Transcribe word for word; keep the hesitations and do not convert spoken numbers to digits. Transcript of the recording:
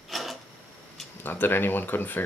Not that anyone couldn't figure